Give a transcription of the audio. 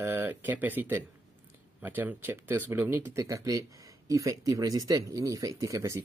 capacitance. Macam chapter sebelum ni kita calculate effective resistance. Ini effective capacitance.